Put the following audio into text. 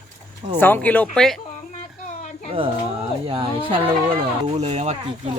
2 กิโลเป๊ะ ของมาก่อนฉัน เออยายฉันรู้เหรอรู้เลยนะว่ากี่กิโล